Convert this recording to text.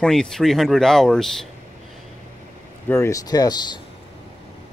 2,300 hours, various tests.